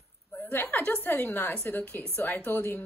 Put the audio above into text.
But I was like, just tell him now. I said, okay. So I told him.